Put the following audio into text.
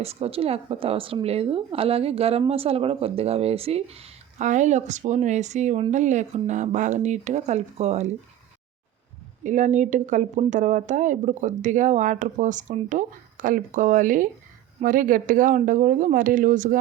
వేసుకోవచ్చు, లేకపోతే అవసరం లేదు. అలాగే గరం మసాలా కూడా కొద్దిగా వేసి ఆయిల్ ఒక స్పూన్ వేసి ఉండలు లేకుండా బాగా నీట్గా కలుపుకోవాలి. ఇలా నీట్గా కలుపుకున్న తర్వాత ఇప్పుడు కొద్దిగా వాటర్ పోసుకుంటూ కలుపుకోవాలి. మరీ గట్టిగా ఉండకూడదు, మరీ లూజ్గా.